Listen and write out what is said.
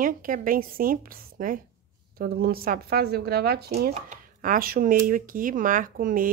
Que é bem simples, né? Todo mundo sabe fazer o gravatinha. Acho o meio aqui, marco o meio.